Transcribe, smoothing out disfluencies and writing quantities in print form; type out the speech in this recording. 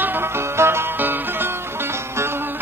(no speech)